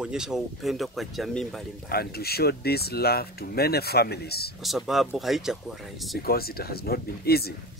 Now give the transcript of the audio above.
Kuonyesha upendo kwa jamii mbalimbali, And to show this love to many families, kwa sababu haijakuwa rahisi. Because it has not been easy.